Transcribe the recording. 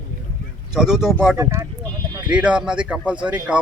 చదువుతో పాటు క్రీడ అన్నది కంపల్సరీ.